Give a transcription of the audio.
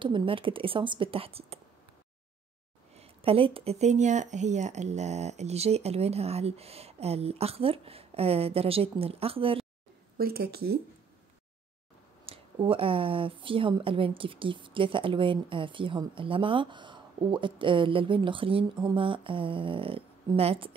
من ماركة Essence بالتحديد. Palette الثانية هي اللي جاي ألوانها على الأخضر، درجات من الأخضر والكاكي، وفيهم ألوان كيف كيف، ثلاثة ألوان فيهم لمعة، والألوان الآخرين هما mat.